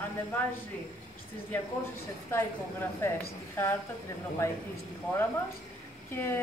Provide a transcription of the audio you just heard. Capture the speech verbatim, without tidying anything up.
Ανεβάζει στις διακόσιες επτά υπογραφές τη χάρτα την ευρωπαϊκή στη χώρα μας και